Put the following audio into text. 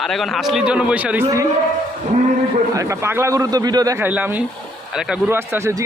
আর এখন হাসলির জন্য বসে রইছি। আর একটা পাগলা গরু তো ভিডিও দেখাইলাম আমি। আর একটা গরু আসতে আসে।